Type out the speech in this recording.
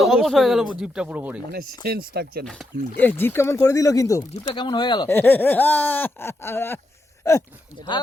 অবশ হয়ে গেল জিভটা পুরোপুরি। মানে সেন্স থাকছে না। এ জিভ কেমন করে দিল কিন্তু। জিভটা কেমন হয়ে গেল।